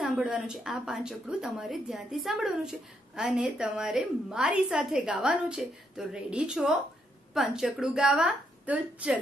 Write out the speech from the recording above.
સાંભળવાનું છે. આ પાંચકડું તમારે ધ્યાનથી સાંભળવાનું છે અને તમારે મારી સાથે ગાવાનું છે. તો રેડી છો પાંચકડું ગાવા? તો ચલો.